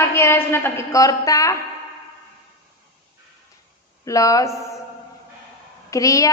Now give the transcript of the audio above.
વાક્ય રચના તો કે કર્તા પ્લસ ક્રિયા.